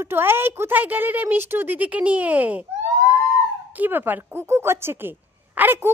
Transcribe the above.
এই কোথায় গেলি রে মিষ্টু দিদিকে নিয়ে? কি ব্যাপার, কুকু করছে কে? আরে।